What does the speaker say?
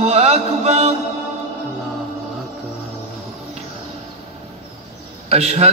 أكبر. الله أكبر. أشهد.